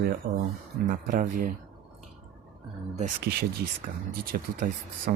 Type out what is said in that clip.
O naprawie deski siedziska. Widzicie, tutaj są